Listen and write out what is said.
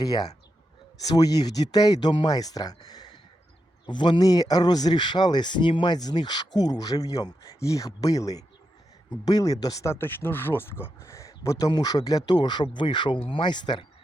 Своїх дітей до майстра, вони розрішали знімати з них шкуру живьём. Їх били. Били достаточно жорстко. Бо тому що для того, щоб вийшов майстер,